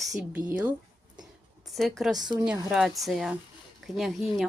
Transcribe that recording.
Сібіл. Це красуня Грація, княгиня.